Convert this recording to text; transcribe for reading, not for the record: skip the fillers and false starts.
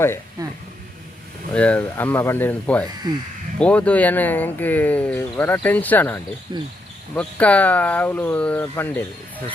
ಅಮ್ಮ ಪಂಡೇರು ಪೋಯ್ ಪೋದು ಏನ ಎಂಕ್ ವರ ಟೆನ್ಷನ್ ಆಂಡ್. ಬೊಕ್ಕ ಅವಳು ಪಂಡೇರು.